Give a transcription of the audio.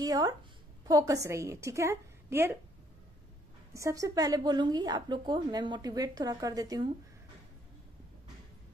और फोकस रहिए, ठीक है डियर। सबसे पहले बोलूंगी आप लोग को, मैं मोटिवेट थोड़ा कर देती हूँ।